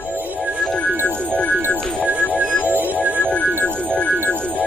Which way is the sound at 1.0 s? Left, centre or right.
Left.